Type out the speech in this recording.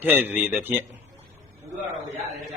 ထည့်စေသဖြင့်။